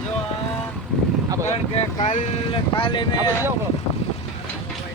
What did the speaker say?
જો આ, કારણ કે કાલે મેં.